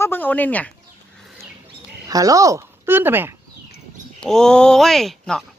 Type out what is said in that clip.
มาเบิ่งเอาเนี่ย ฮัลโหล ตื่นแต่แม่ โอ้ยเนาะ